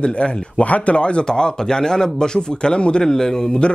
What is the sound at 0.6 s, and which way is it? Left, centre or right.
Speech, left.